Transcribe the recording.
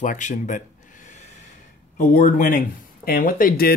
Reflection, but award-winning. And what they did